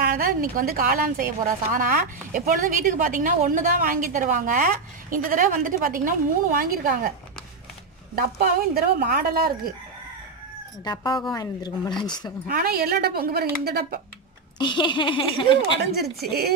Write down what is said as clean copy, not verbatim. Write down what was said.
தான் இன்னைக்கு வந்து காளான் செய்ய போறா சானா. எப்பொழுதும் வீட்டுக்கு பார்த்தீங்கன்னா ஒன்று தான் வாங்கி தருவாங்க. இந்த தடவை வந்துட்டு பார்த்தீங்கன்னா 3 வாங்கியிருக்காங்க. டப்பாவும் இந்த தடவை மாடலாக இருக்கு. டப்பாவுக்கும் வாங்கி வந்துருக்கும் போல. ஆனால் எல்லா டப்பா இங்கே பாருங்க, இந்த டப்பா உடஞ்சிருச்சு.